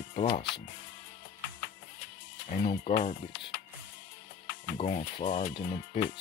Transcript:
Blossom. Ain't no garbage. I'm going far than a bitch.